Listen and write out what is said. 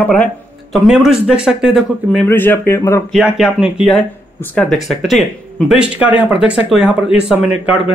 पर है तो मेमोरीज देख सकते हैं, देखो कि मेमोरीज आपके मतलब क्या क्या आपने किया है उसका देख सकते हैं, ठीक है। बेस्ट कार्ड यहाँ पर देख सकते हो, यहाँ पर ये सब मैंने कार्ड को।